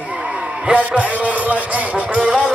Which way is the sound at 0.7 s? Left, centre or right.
Right.